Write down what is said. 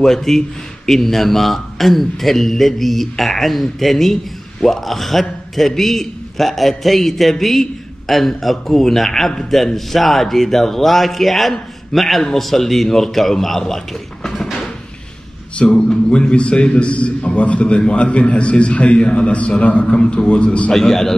قوتي، إنما أنت الذي أعنتني وأخذت بي فأتيت بي أن أكون عبدا ساجدا راكعا مع المصلين، واركعوا مع الراكعين. So when we say this, after the muadhin has says Hayya ala salah, come towards the salah.